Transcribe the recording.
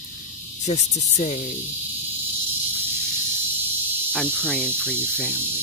Just to say, I'm praying for your family.